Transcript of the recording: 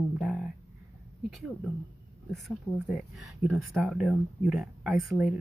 Die. You killed them. As simple as that. You done stopped them. You done isolated.